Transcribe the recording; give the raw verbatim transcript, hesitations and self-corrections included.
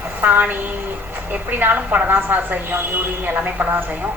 சாணி எப்படினாலும் பட தான் சார் செய்யும். யூரின் எல்லாமே பட தான் செய்யும்.